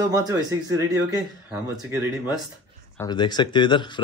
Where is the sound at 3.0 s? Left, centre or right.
Centre.